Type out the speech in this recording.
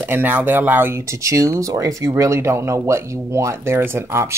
And now they allow you to choose, or if you really don't know what you want, there is an option.